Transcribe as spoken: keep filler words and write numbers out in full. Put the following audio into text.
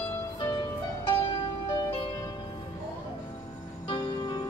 (no speech)